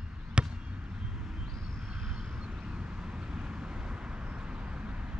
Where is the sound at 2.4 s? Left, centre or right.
Right.